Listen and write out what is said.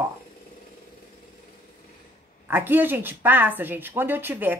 Ó. Aqui a gente passa, gente, quando eu tiver